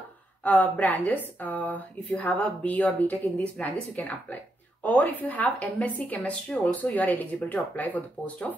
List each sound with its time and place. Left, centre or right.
0.4 s a woman's voice: left